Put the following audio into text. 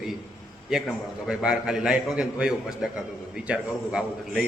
એક નંબર હતો ભાઈ. બહાર ખાલી લાઇટ નહોતી ને તો એવું મસ્ત દેખાતું હતું. વિચાર કરું કે આવું લઈ.